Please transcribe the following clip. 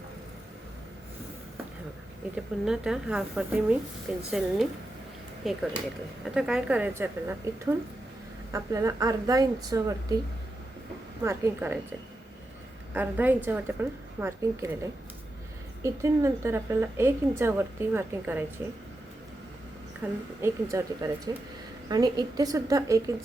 हे बघा, इथे पुन्हा त्या हाफवरती मी पेन्सिलनी हे करून घेतलं. आता काय करायचं आहे आपल्याला, इथून आपल्याला अर्धा इंचावरती मार्किंग करायचं आहे. अर्धा इंचावरती आपण मार्किंग केलेलं आहे. इथून नंतर आपल्याला 1 इंचावरती मार्किंग करायची आहे, खाली 1 इंचावरती करायचे आणि इथे सुद्धा 1 इंच.